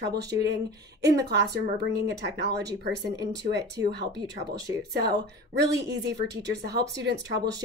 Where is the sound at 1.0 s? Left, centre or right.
Right.